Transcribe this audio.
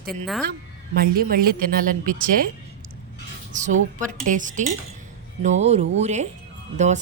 తిన్నా మళ్ళీ మళ్ళీ తినాలనిపించే సూపర్ టేస్టీ నోరు ఊరే దోశ.